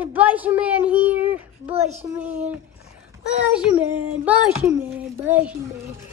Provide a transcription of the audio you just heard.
Bison Man here. Bison Man. Bison Man. Bison Man. Bison Man.